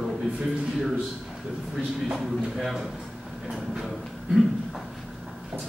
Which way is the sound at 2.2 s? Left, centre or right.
Centre.